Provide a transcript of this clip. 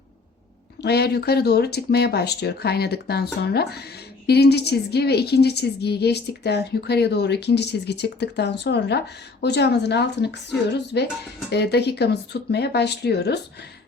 Ayar yukarı doğru çıkmaya başlıyor kaynadıktan sonra. Birinci çizgi ve ikinci çizgiyi geçtikten, yukarıya doğru ikinci çizgi çıktıktan sonra ocağımızın altını kısıyoruz ve dakikamızı tutmaya başlıyoruz.